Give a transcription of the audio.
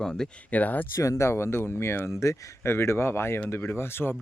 வந்து ஏதாச்சும் வந்து அவள் வந்து உண்மையை வந்து விடுவா, வாயை வந்து விடுவா. ஸோ.